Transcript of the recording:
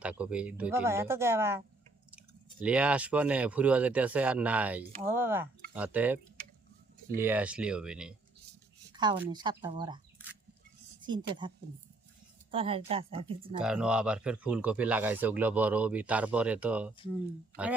পাতাকপি দুই তিনটা বাবা এত গে আবার। লিয়ে আসবো নে, ফুরুয়া যেতেছে আর নাই। ও বাবা, অতএব লিয়ে আসলি হবে নি। খাওয়া নেই সপ্তাহ ভরা চিনতে থাকবি না, তরকারিতে আছে আর কিছু না। কারণ ও আবার ফের ফুলকপি লাগাইছে, ওগুলো বড় হবি তারপরে তো। হুম।